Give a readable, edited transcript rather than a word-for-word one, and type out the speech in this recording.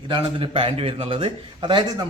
ഇതാണ് ഇതിന്റെ പാൻറ് വരുന്നുള്ളത്. അതായത്.